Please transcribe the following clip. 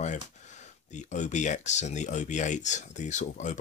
The OBX and the OB8, the sort of